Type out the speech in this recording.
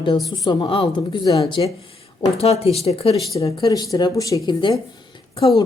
Susamı aldım, güzelce orta ateşte karıştıra karıştıra bu şekilde kavurdum.